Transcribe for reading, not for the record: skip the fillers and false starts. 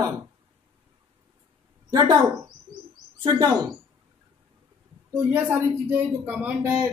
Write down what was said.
Get out, sit down. तो ये सारी चीजें जो कमांड है।